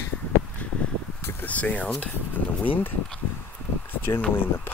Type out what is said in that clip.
With the sound and the wind, it's generally in the